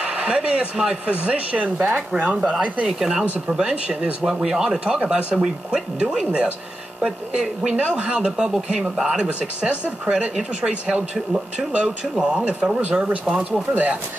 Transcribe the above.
Maybe it's my physician background, but I think an ounce of prevention is what we ought to talk about, so we quit doing this. But we know how the bubble came about. It was excessive credit, interest rates held too low, too long, the Federal Reserve responsible for that.